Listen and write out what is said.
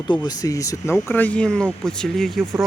Автобуси їздять на Україну, по цілій Європі.